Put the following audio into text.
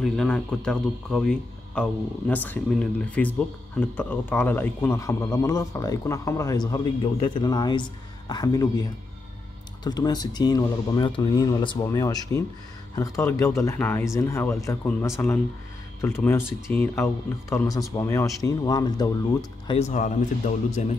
اللي أنا كنت اخده copy أو نسخ من الفيسبوك. هنضغط على الايقونه الحمراء. لما نضغط على الايقونه الحمراء هيظهر لي الجودات اللي أنا عايز احمله بيها، 360 ولا 480 ولا 720. هنختار الجودة اللي إحنا عايزينها، ولتكن مثلا 360 أو نختار مثلا 720، واعمل download. هيظهر علامة ال download زي ما.